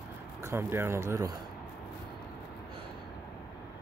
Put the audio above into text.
Calm down a little.